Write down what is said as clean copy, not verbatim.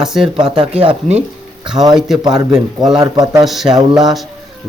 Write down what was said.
গাছের পাতাকে আপনি খাওয়াইতে পারবেন। কলার পাতা, শ্যাওলা,